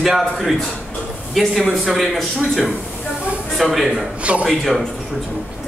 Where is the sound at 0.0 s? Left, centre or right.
Centre.